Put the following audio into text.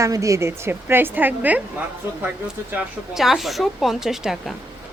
আমি দিয়ে দিচ্ছি। প্রাইস থাকবে মাত্র থাকবে হচ্ছে 450 টাকা। 450 টাকা।